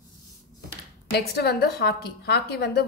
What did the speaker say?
Next வந்து hockey. Hockey வந்து